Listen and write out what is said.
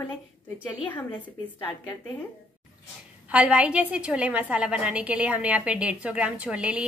तो चलिए हम रेसिपी स्टार्ट करते हैं। हलवाई जैसे छोले मसाला बनाने के लिए हमने यहाँ पे 150 ग्राम छोले लिए।